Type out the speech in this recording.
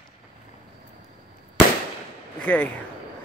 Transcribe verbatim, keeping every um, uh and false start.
Okay.